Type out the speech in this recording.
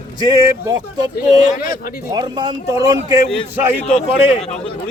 যে বক্তব্য ধর্মান্তরণকে উৎসাহিত করে।